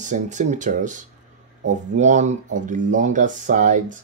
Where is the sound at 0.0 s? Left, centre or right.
Right.